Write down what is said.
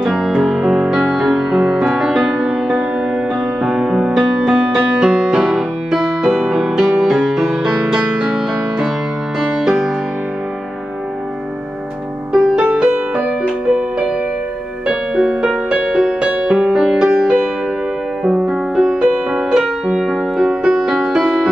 (no speech)